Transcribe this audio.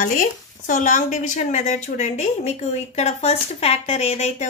So long division method చూడండి, మీకు ఇక్కడ ఫస్ట్ ఫ్యాక్టర్ ఏదైతే